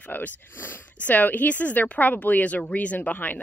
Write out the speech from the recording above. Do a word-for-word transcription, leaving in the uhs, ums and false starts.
F Os. So he says there probably is a reason behind